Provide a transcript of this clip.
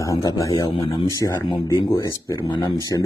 Ngapvahe yao mwanamshe harimwa mbingo, expert mwanamshe.